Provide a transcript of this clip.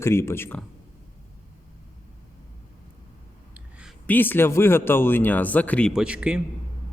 Закріпочка. Після виготовлення закріпочки.